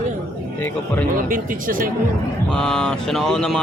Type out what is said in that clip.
Seiko pa rin yung Mga vintage sa Seiko. Mga sinauna mga.